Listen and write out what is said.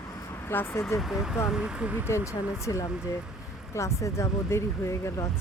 ক্লাসে যেতে। তো আমি খুবই টেনশানে ছিলাম যে ক্লাসে যাব, দেরি হয়ে গেল।